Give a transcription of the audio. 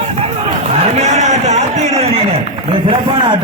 அருமையான ஆட்டம். ஆத்திகிணறு அணியினர் மிக சிறப்பான ஆட்டம்.